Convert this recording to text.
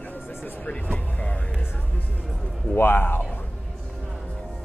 This is pretty peak car here. Wow.